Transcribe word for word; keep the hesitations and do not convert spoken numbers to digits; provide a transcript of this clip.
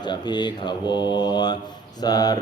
จะ ภิกขโว ส